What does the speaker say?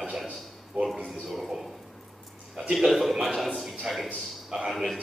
Merchant or business or home. Typically for the merchants, we target 100.